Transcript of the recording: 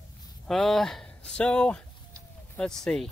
So let's see.